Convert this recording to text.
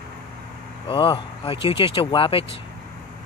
Oh, are you just a wabbit?